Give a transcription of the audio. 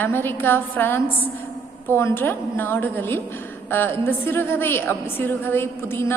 America, France போன்ற நாடுகளில் இந்த சிறுகதை புதினம்.